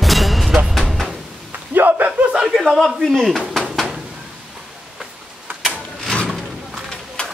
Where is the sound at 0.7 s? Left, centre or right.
Centre.